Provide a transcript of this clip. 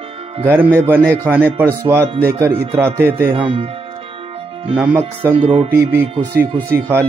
घर में बने खाने पर स्वाद लेकर इतराते थे हम। नमक संग रोटी भी खुशी खुशी खा।